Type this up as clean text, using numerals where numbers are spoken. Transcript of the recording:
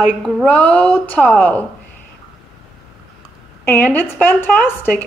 I grow tall. And it's fantastic.